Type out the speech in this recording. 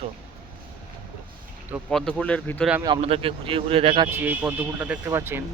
তো পদ্মফুলের ভিতরে আমি আপনাদেরকে ঘুরিয়ে ঘুরিয়ে দেখাচ্ছি। এই পদ্মফুলটা দেখতে পাচ্ছেন।